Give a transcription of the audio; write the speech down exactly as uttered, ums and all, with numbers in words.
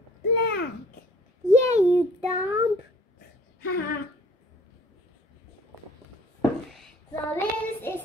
Black. Yeah, you dumb. Haha. So this is.